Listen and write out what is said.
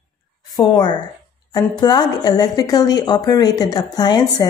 4. Unplug electrically operated appliances.